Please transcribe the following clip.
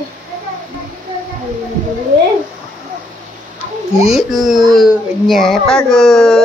Kiku, nyapa.